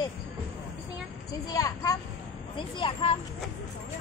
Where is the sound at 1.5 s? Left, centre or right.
Centre.